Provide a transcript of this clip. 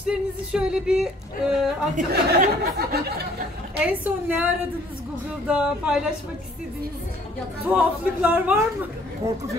Şöyle bir hatırlayabilir misiniz? En son ne aradınız Google'da? Paylaşmak istediğiniz tuhaflıklar var mı? Korku.